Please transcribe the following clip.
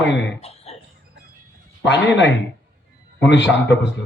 महिने पाणी नाही म्हणून शांत बसलं.